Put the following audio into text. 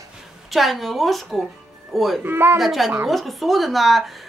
Чайную ложку, ой, да, чайную ложку соды на